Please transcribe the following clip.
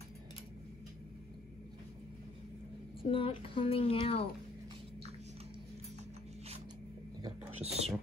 It's not coming out. You gotta push a circle.